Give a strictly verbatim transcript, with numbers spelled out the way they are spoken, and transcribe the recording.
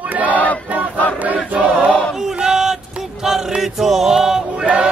ولادكم قريتوهم، ولادكم قريتوهم.